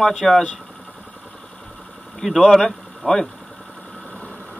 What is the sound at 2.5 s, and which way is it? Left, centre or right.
Speech, centre.